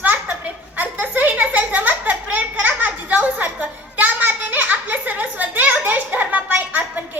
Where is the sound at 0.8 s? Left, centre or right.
Right.